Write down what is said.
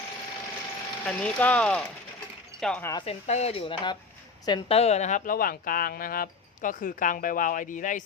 อันนี้ก็ เจาะหา center อยู่นะครับ center นะครับ ระหว่างกลางนะครับ ก็คือกลางใบวาล์ว ID และ